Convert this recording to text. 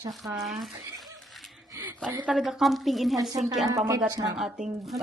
Tsaka, Paano talaga camping in Helsinki ang pamagat ng ating.